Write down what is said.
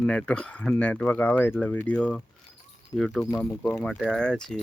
Network આવે એટલે video યુટ્યુબમાં મૂકવા માટે આવ્યા છીએ.